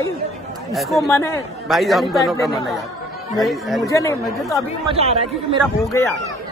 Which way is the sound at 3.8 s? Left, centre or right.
Centre.